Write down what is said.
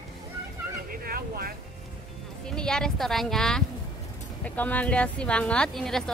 Nah, sini ya restorannya. Rekomendasi banget ini restoran.